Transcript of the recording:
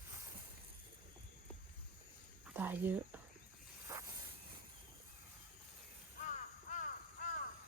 ตายเยอะ